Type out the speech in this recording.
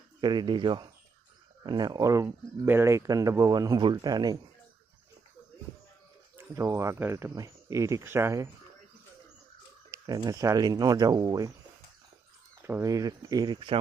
કરી દેજો અને all bell icon દબાવવાનું ભૂલતા નહીં. જો આગળ તમે ઈ રિક્ષા છે, એને ચાલી ન જવું હોય તો ઈ રિક્ષા.